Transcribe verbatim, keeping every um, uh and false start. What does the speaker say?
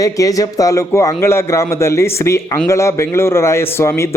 KGF taluk ಅಂಗಳ ಗ್ರಾಮದಲ್ಲಿ ಶ್ರೀ ಅಂಗಳ ಬೆಂಗಳೂರು ರಾಯಸ್ವಾಮಿ.